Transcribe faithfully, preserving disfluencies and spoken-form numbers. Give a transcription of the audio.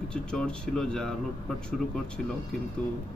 কিছু চোর ছিল যা লুটপাট শুরু করছিল, কিন্তু।